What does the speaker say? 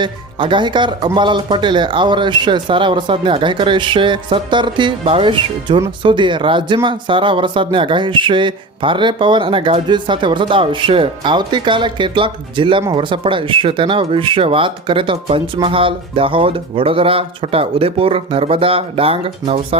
આગાહીકાર અંબાલાલ પટેલે આ વર્ષે સારા વરસાદની આગાહી કરી છે. 17થી 22 જૂન સુધી રાજ્યમાં સારા વરસાદની આગાહી છે. ભારે પવન અને ગાજવીજ સાથે વરસાદ આવશે. આવતીકાલે કેટલાક જિલ્લામાં વરસાદ પડશે તેના વિશે વાત કરીએ તો પંચમહાલ, દાહોદ, વડોદરા, છોટા ઉદેપુર, નર્મદા, ડાંગ, નવસારી.